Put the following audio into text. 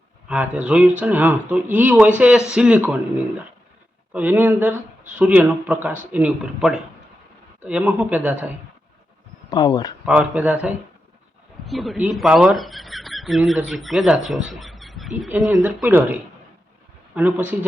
હા, તે જોયું છે ને? હા, તો એ હોય છે એ સિલિકોન એની અંદર. તો એની અંદર સૂર્યનો પ્રકાશ એની ઉપર પડે તો એમાં શું પેદા થાય? પાવર. પાવર પેદા થાય. તો એ પાવર એની અંદર જે પેદા થયો છે એ એની અંદર પડ્યો રહે અને પછી.